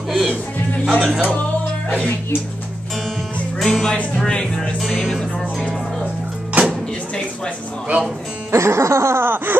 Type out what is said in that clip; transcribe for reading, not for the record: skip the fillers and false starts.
Ew. How the hell? How do you... String by string, they're the same as a normal guitar. It just takes twice as long. Well.